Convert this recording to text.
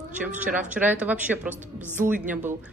Чем вчера. Вчера это вообще просто злыдня был.